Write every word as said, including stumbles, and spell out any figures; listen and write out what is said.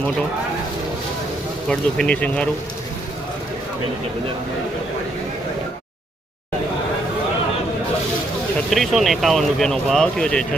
મોટો પડદું, ફિનિશિંગ સારું. છત્રીસો ને એકાવન રૂપિયાનો ભાવ થયો છે.